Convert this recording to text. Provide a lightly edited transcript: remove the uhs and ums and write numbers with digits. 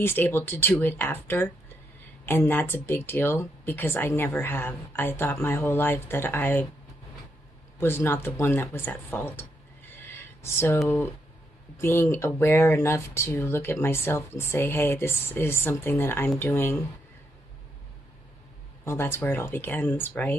Least able to do it after. And that's a big deal because I never have. I thought my whole life that I was not the one that was at fault. So being aware enough to look at myself and say, hey, this is something that I'm doing. Well, that's where it all begins, right?